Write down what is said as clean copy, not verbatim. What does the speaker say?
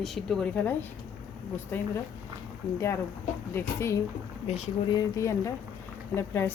সিদ্ধ গরি ফেলাই গোস্ত ইনরে। ইন্দি আরো ডেকচি বেশি গরি দি এন্ডে প্রায়।